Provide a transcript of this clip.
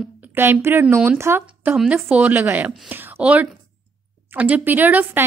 Time period known था तो हमने 4 लगाया। और जो period of time.